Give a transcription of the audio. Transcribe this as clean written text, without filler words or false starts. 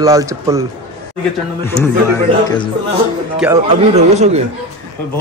लाल चप्पल। के चरणों में कोटि कोटि प्रणाम। क्या अभी उठोगे सो गए?